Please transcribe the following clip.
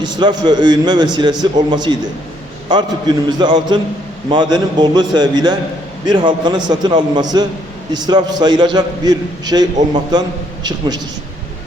İsraf ve övünme vesilesi olmasıydı. Artık günümüzde altın madenin bolluğu sebebiyle bir halkanın satın alınması israf sayılacak bir şey olmaktan çıkmıştır.